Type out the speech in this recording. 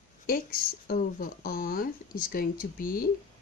X over R is going to be